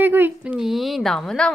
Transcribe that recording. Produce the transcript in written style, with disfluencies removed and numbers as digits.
아이고 이쁘니 너무너무.